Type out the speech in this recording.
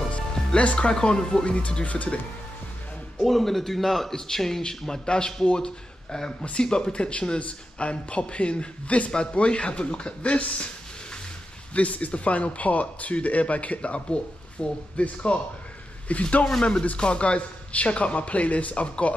Let's crack on with what we need to do for today. All I'm gonna do now is change my dashboard, my seatbelt pretensioners, and pop in this bad boy. Have a look at this. This is the final part to the airbag kit that I bought for this car. If you don't remember this car, guys, check out my playlist. I've got